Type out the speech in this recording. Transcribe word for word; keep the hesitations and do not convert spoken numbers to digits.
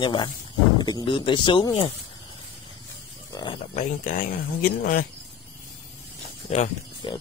Nha bạn, đừng đưa tay xuống nha. Đập đây cái không dính rồi. Rồi.